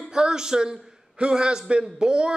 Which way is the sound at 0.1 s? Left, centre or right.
Centre.